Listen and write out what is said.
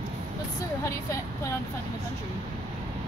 But sir, how do you plan on defending the country?